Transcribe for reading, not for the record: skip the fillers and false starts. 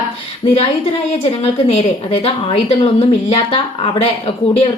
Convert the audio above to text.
നിരായുധരായ ജനങ്ങൾക്ക് നേരെ, അതായത് ആയുധങ്ങളൊന്നും ഇല്ലാത്ത അവിടെ കൂടിയവർക്ക്